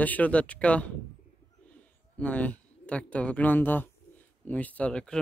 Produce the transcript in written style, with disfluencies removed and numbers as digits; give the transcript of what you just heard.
Do środeczka. No i tak to wygląda. Mój stary.